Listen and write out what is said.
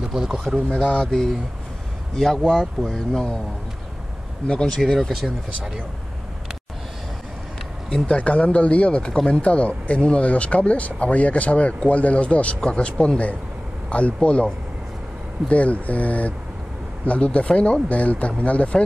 Puede coger humedad y agua, pues no considero que sea necesario. Intercalando el diodo que he comentado en uno de los cables, habría que saber cuál de los dos corresponde al polo de la luz de freno, del terminal de freno.